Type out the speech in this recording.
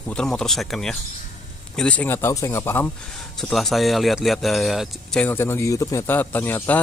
Kebetulan motor second ya. Jadi saya nggak tahu, saya nggak paham. Setelah saya lihat-lihat channel-channel di YouTube, ternyata